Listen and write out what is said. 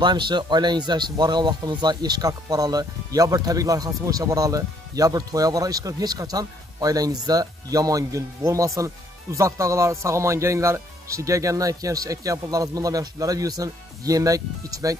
Doim shu oilangizda shu borgan vaqtimizda eshik qoqib borali, yo bir tabrik loyihasi bo'yicha borali, yo bir to'ya borali, ish qilib hech qachon oilangizda yomon kun bo'lmasin. Uzoqdagilar sog'-omon kelinglar. Shu kelgandan keyin shu ekkan pullaringiz bundan yaxshi kunlarga buyursin. Yemak, ichmak.